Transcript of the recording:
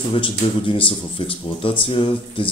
Вече 2 години са в експлоатация. Тези